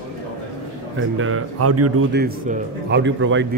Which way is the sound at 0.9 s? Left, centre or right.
Centre.